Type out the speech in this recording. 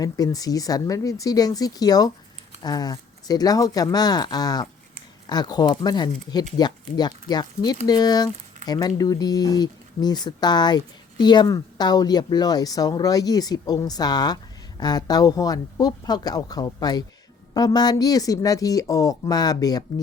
มันเป็นสีสัน มันเป็นสีแดงสีเขียว เสร็จแล้วเฮาก็มาขอบมันหั่นเฮ็ดหยักหยักหยักนิดนึง ให้มันดูดี มีสไตล์ เตรียมเตาเรียบร้อย 220 องศา เตาฮ้อนปุ๊บ เฮาก็เอาเข้าไป ประมาณ 20 นาทีออกมาแบบนี้